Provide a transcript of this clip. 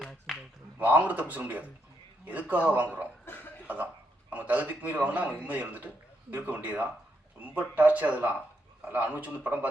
வாங்குறது தப்பு சொல்ல முடியாது, எதுக்காக வாங்குகிறோம் அதான். நம்ம தகுதிக்கு மீறி வாங்கினா நம்ம நிம்மதி இருந்துட்டு இருக்க வேண்டியதுதான். ரொம்ப டார்ச்சர் அதெல்லாம். அதெல்லாம் அனுபவிச்சு வந்து படம்.